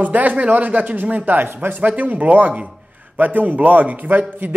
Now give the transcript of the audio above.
Os 10 melhores gatilhos mentais. Vai ter um blog que